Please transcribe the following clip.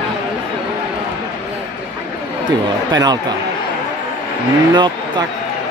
Ty vole, penalta. No tak.